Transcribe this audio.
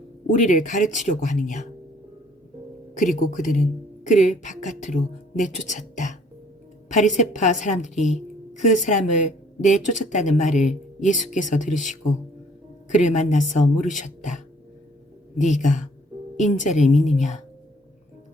우리를 가르치려고 하느냐? 그리고 그들은 그를 바깥으로 내쫓았다. 바리새파 사람들이 그 사람을 내쫓았다는 말을 예수께서 들으시고 그를 만나서 물으셨다. 네가 인자를 믿느냐?